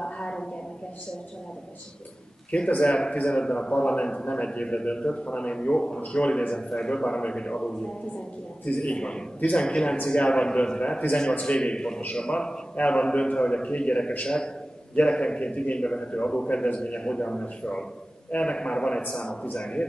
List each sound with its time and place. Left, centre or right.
0.0 s a woman's voice: centre
2.5 s a man's voice: left